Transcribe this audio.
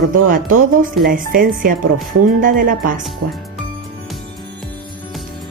A todos la esencia profunda de la Pascua.